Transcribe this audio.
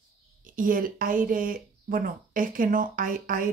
Y el aire, bueno, es que no hay aire.